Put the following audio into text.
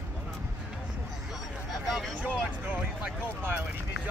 I got George though, he's my co-pilot. He needs.